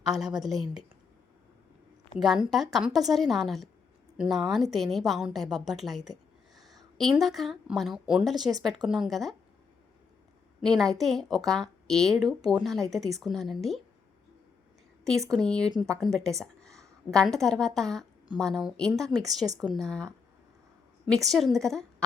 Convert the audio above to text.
అలా వదిలేయండి. గంట కంపల్సరీ నానాలి. నానితేనే బాగుంటాయి బొబ్బట్లు అయితే. ఇందాక మనం ఉండలు చేసి పెట్టుకున్నాం కదా, నేనైతే ఒక 7 పూర్ణాలు అయితే తీసుకున్నానండి. తీసుకుని వీటిని పక్కన పెట్టేసా. గంట తర్వాత మనం ఇందాక మిక్స్ చేసుకున్న మిక్స్చర్ ఉంది కదా,